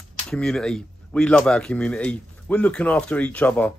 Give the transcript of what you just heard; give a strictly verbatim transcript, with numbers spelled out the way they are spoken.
Community. We love our community. We're looking after each other.